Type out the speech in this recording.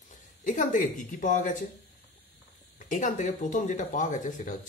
এখান থেকে কি কি পাওয়া গেছে? এখান থেকে প্রথম যেটা পাওয়া গেছে সেটা হচ্ছে